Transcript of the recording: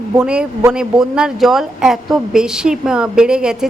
বনে বনে বন্যার জল এত বেশি বেড়ে গেছে।